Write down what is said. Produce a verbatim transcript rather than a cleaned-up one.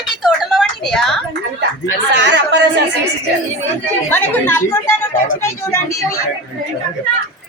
మీ తోటలో పండినయా? Sir Apparao sir. మనకు నల్గొండ నుండి వచ్చినాయి చూడండి ఇవి.